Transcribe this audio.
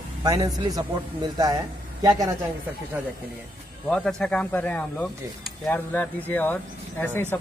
Financially support मिलता है। क्या कहना चाहेंगे सर कृष्णा जैक के लिए? बहुत अच्छा काम कर रहे हैं हम लोग जी। प्यार दुलार दीजिए और ऐसे ही।